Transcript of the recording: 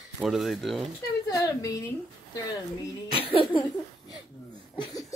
What are they doing? They was at a meeting. They're at a meeting.